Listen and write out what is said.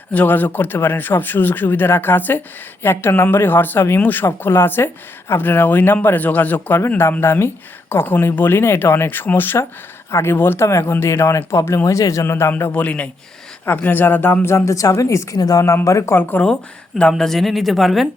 যোগাযোগ করতে পারেন। সব সুযোগ সুবিধা রাখা আছে। একটা নাম্বারে হোয়াটসঅ্যাপ, ইমো সব খোলা আছে, আপনারা ওই নাম্বারে যোগাযোগ করবেন। দামটা আমি কখনোই বলি না, এটা অনেক সমস্যা, আগে বলতাম, এখন দিয়ে এটা অনেক প্রবলেম হয়ে যায়, এই জন্য দামটা বলি নাই। আপনারা যারা দাম জানতে চাবেন স্ক্রিনে দেওয়া নাম্বারে কল করেও দামটা জেনে নিতে পারবেন।